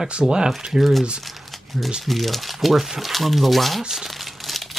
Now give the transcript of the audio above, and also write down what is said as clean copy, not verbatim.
Left. Here's the fourth from the last.